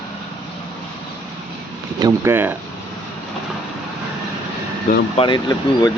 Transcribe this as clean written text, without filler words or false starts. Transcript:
કેમ કે ગરમ પાણી એટલે પીવું.